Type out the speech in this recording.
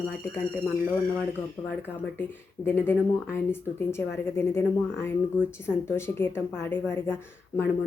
వాటికంటే మనలో ఉన్నవాడు గొప్పవాడు కాబట్టి దినదినము ఆయన్ని స్తుతించేవారిగా, దినదినము ఆయన్ని గూర్చి సంతోష గీతం పాడేవారిగా మనము.